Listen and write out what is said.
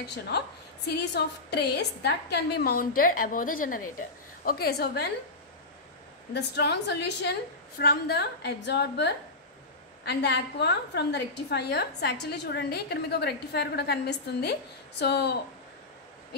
Of series of trays that can be mounted above the generator. Okay, so when the strong solution from the absorber and the aqua from the rectifier. So actually చూడండి, ఇక్కడ మీకు ఒక rectifier కూడా కనిపిస్తుంది. So.